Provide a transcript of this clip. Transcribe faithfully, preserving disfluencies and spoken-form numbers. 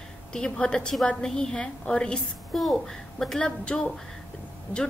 तो ये बहुत अच्छी बात नहीं है। और इसको मतलब जो जो।